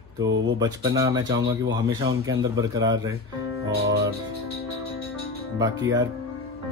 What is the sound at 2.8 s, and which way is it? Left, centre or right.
Speech, centre.